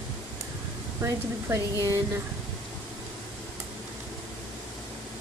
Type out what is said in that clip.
I'm going to be putting in.